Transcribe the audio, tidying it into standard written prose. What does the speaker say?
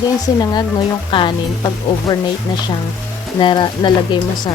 Yung sinangag, no, yung kanin, pag overnight na siyang nalagay mo sa